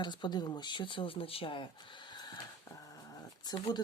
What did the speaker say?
Зараз подивимося, що це означає. Це буде.